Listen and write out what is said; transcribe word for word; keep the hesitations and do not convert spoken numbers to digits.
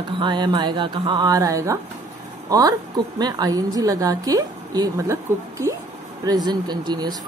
कहाँ एम आएगा, कहाँ आर आएगा, और कुक में I N G लगा के ये मतलब कुक की प्रेजेंट कंटिन्यूअस।